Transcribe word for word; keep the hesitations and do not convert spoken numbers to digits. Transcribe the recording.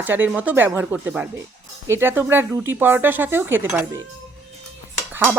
আচারের মতো ব্যবহার করতে পারবে। এটা তোমরা রুটি পরোটার সাথেও খেতে পারবে। খাবার।